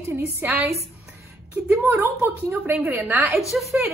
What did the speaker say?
Iniciais que demorou um pouquinho para engrenar, é diferente.